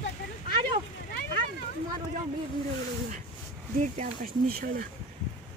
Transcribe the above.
आ जाओ, आप मारो जाओ, मैं वीडियो बनाऊंगा। देखते हैं आपका निशाना।